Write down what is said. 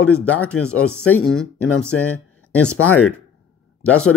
These doctrines are Satan, you know what I'm saying, inspired. That's why.